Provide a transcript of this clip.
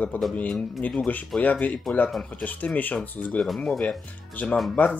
Prawdopodobnie niedługo się pojawię i polatam, chociaż w tym miesiącu z góry wam mówię, że mam bardzo